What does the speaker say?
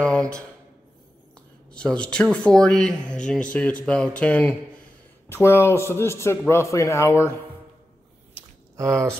So it's 2:40. As you can see, it's about 10:12. So this took roughly an hour.